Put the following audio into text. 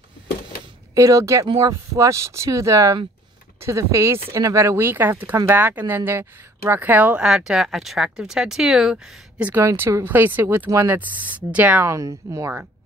It'll get more flush to the face in about a week. I have to come back, and then the Raquel at Attractive Tattoo is going to replace it with one that's down more.